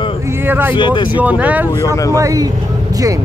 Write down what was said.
Era Ionel și acum e James.